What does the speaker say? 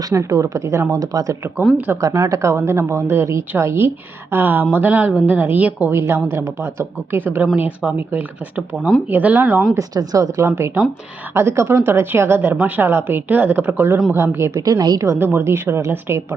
Tour பற்றி தான் நம்ம வந்து பார்த்துட்ருக்கோம். ஸோ கர்நாடகா வந்து நம்ம வந்து ரீச் ஆகி முதல் நாள் வந்து நிறைய கோவில்லாம் வந்து நம்ம பார்த்தோம். குக்கே சுப்பிரமணிய சுவாமி கோயிலுக்கு ஃபஸ்ட்டு போனோம். எதெல்லாம் லாங் டிஸ்டன்ஸோ அதுக்கெல்லாம் போயிட்டோம். அதுக்கப்புறம் தொடர்ச்சியாக தர்மசாலா போயிட்டு, அதுக்கப்புறம் கொல்லூர் மூகாம்பிகை போயிட்டு, நைட்டு வந்து முருதீஸ்வரரில் ஸ்டே பண்ணோம்.